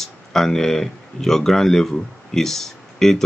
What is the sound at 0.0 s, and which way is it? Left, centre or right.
Speech, centre.